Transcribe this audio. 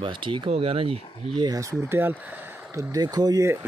बस ठीक हो गया ना जी। ये है सूरत हाल। तो देखो ये।